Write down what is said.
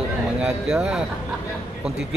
Mengajar penggigit.